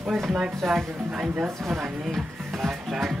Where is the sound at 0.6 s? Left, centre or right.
Centre.